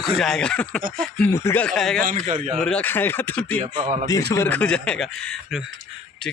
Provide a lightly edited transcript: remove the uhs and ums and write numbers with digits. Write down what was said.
खुजाएगा। मुर्गा खाएगा, मुर्गा खाएगा तो दिन भर खुजाएगा। ठीक।